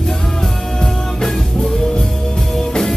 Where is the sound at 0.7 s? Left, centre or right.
Centre.